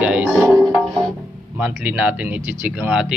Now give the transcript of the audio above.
Guys, monthly natin i-check ang ating